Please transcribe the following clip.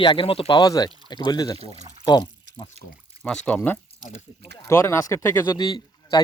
আগের মতো পাওয়া যায় একটু বললে যান। কম। মাছ কম। মাছ কম না? ধরেন আজকের থেকে যদি।